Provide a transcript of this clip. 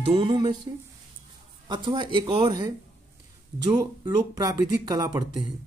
दोनों में से, अथवा एक और है जो लोग प्राविधिक कला पढ़ते हैं।